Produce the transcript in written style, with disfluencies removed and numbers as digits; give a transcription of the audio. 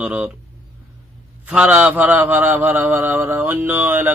Fara, fara, fara, fara, fara, fara, oinno elaka.